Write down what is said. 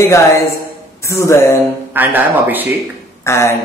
Hey guys, this is Udayan. And I'm Abhishek. And